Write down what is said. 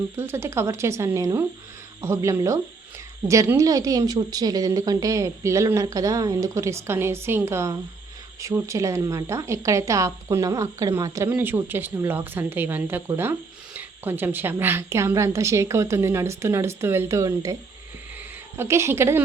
Temples అయితే cover చేశాను నేను అహోబిలంలో. జర్నీలో అయితే ఏం షూట్ చేయలేదు, ఎందుకంటే పిల్లలు ఉన్నారు కదా, ఎందుకు రిస్క్ అనేసి ఇంకా షూట్ చేయలేదన్నమాట. ఎక్కడైతే ఆపుకున్నామో అక్కడ మాత్రమే నేను షూట్ చేసిన వ్లాగ్స్ అంతా ఇవంతా కూడా. కొంచెం కెమెరా అంతా షేక్ అవుతుంది నడుస్తూ నడుస్తూ వెళ్తూ ఉంటే. ఓకే, ఇక్కడ.